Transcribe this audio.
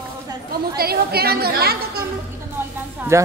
Como usted dijo que eran de Orlando, ¿cómo? No alcanza. Ya.